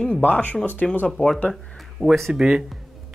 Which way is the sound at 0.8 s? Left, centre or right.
Centre.